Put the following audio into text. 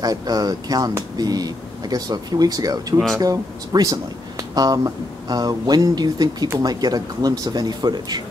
At Cannes, I guess a few weeks ago, 2 weeks ago, recently. When do you think people might get a glimpse of any footage?